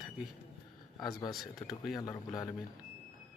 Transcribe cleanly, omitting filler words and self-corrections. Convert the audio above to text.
থাকি। আজ বাস এতটুকুই। আল্লাহ রাব্বুল আলামিন।